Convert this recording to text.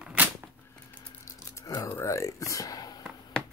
All right.